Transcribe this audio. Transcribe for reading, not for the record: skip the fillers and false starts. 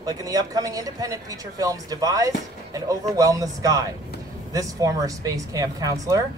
Like in the upcoming independent feature films Devised and Overwhelm the Sky. This former space camp counselor